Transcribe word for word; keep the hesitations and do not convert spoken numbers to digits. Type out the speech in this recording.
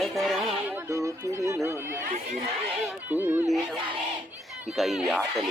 తరతరాల దోపిడిలో నలిగిన కూలీలం. ఇక ఈ ఆటలు.